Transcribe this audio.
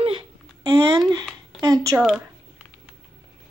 And enter.